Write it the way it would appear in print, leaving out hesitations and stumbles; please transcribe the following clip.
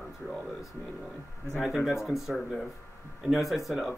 Through all those manually. And I think that's conservative. And notice I said up